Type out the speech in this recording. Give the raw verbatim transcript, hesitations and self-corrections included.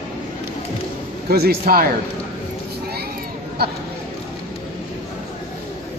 Because he's tired.